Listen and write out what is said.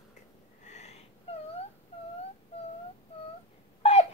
Bye.